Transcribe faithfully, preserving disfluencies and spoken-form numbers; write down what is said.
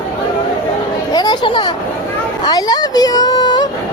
এ না শোনা, I love you.